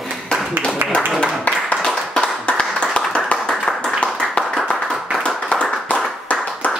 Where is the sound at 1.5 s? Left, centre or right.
Left.